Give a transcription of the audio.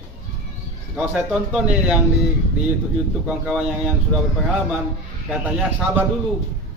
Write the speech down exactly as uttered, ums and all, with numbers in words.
Kalau saya tonton nih yang di, di YouTube, YouTube kawan-kawan yang, yang sudah berpengalaman, katanya sabar dulu.